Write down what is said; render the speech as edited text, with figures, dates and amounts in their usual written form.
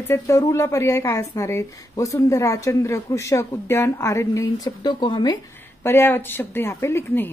तरुला पर्याय काय असणार आहे? वसुंधरा, चंद्र, कृषक, उद्यान, अरण्य, इन शब्दों को हमें पर्यायवाची शब्द यहाँ पे लिखने हैं.